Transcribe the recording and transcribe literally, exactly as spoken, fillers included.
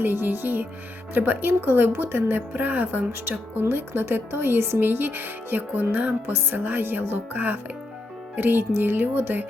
Її. Треба інколи бути неправим, щоб уникнути тої змії, яку нам посилає лукавий. Рідні люди.